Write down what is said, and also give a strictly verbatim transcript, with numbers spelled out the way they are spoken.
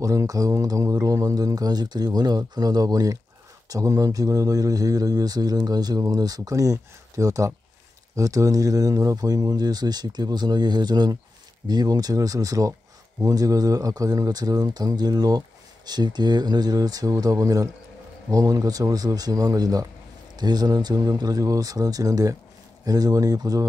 빠른 가공 당분으로 만든 간식들이 워낙 흔하다 보니 조금만 피곤해도 이를 해결하기 위해서 이런 간식을 먹는 습관이 되었다. 어떤 일이든 눈앞의 문제에서 쉽게 벗어나게 해주는 미봉책을 쓸수록 문제가 더 악화되는 것처럼 당질로 쉽게 에너지를 채우다 보면 몸은 걷잡을 수 없이 망가진다. 대사는 점점 떨어지고 살은 찌는데 에너지원이 부족.